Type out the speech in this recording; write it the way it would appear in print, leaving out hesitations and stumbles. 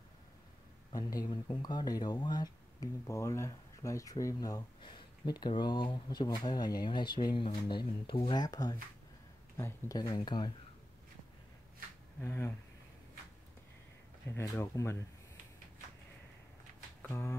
Mình thì mình cũng có đầy đủ hết bộ là livestream rồi, micro, nói chung là phải là vậy livestream mà mình để mình thu rap thôi. Đây, mình cho các bạn coi. Đây là đồ của mình có.